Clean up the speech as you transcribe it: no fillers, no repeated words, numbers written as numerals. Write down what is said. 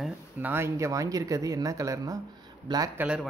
நான் இங்கே வாங்கியிருக்கிறது என்ன கலர்னால் Black colour.